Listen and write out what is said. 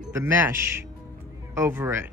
the mesh over it.